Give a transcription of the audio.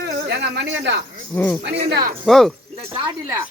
ஏங்க மணிகண்டா, மணிகண்டா, ஓ. இந்த சாட்டில.